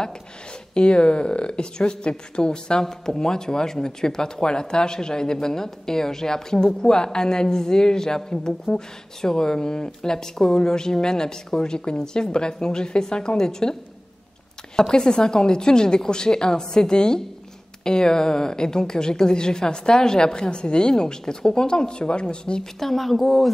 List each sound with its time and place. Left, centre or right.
0.7 s speech: left
2.8 s speech: centre
14.8 s speech: left
22.8 s a woman's voice: centre